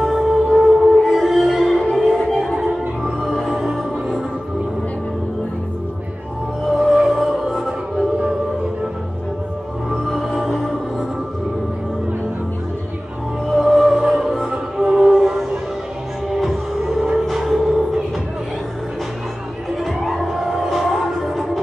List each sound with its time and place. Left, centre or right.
0.0 s music: centre
1.0 s music: centre
2.5 s music: centre
6.6 s music: centre
9.8 s music: centre
13.5 s music: centre
19.8 s music: centre